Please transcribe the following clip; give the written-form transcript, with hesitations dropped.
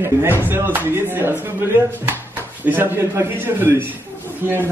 Hey, servus, wie geht's dir? Alles gut bei dir? Ich habe hier ein Paketchen für dich. Vielen